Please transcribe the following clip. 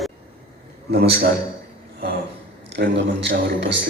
नमस्कार. रंगमंचावर उपस्थित.